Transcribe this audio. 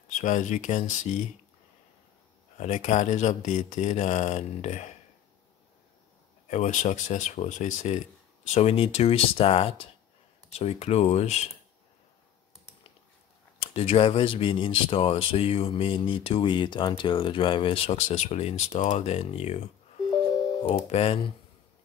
So as you can see, the card is updated and it was successful. So it said, so we need to restart. So we close. The driver is being installed, so you may need to wait until the driver is successfully installed. Then you open.